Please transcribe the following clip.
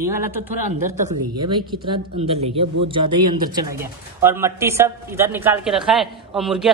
ये वाला तो थोड़ा अंदर तक ले गया भाई, कितना अंदर ले गया, बहुत ज्यादा ही अंदर चला गया। और मट्टी सब इधर निकाल के रखा है और मुर्गियां।